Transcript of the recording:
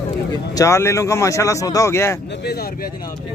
चार ले लूँगा, माशाल्लाह सौदा हो गया है। 90,000 रुपया जनाब।